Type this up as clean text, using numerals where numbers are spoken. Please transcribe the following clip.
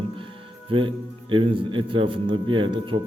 Ve evinizin etrafında bir yerde toplayın.